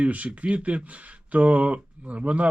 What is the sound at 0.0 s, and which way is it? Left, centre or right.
Speech, right.